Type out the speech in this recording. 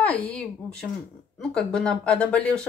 И, в общем, ну, как бы о наболевшем.